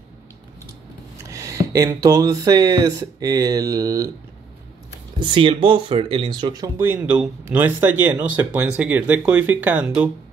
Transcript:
Entonces, si el buffer, el instruction window, no está lleno, se pueden seguir decodificando.